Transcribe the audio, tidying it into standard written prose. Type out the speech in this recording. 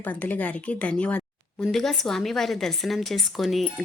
పంతులు గారికి ధన్యవాదాలు. ముందుగా స్వామివారి దర్శనం చేసుకొని.